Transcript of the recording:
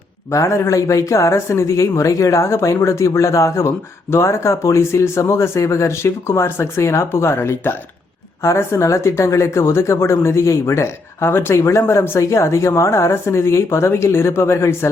பேனர்களை வைக்க அரசு நிதியை முறைகேடாக பயன்படுத்தியுள்ளதாகவும் துவாரகா போலீசில் சமூக சேவகர் சிவ்குமார் சக்சேனா புகார் அளித்தார். அரசு நலத்திட்டங்களுக்கு ஒதுக்கப்படும் நிதியை விட அவற்றை விளம்பரம் செய்ய அதிகமான அரசு நிதியை பதவியில் இருப்பவர்கள்.